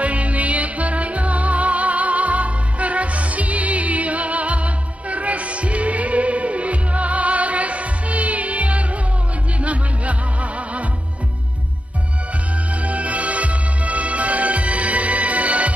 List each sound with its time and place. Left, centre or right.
0.0 s music: right
12.8 s music: right